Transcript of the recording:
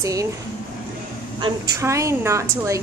I'm trying not to like